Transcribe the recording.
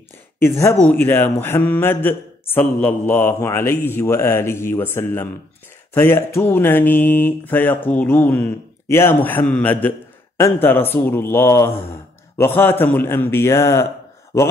اذهبوا إلى محمد صلى الله عليه وآله وسلم، فيأتونني فيقولون: يا محمد، أنت رسول الله وخاتم الأنبياء.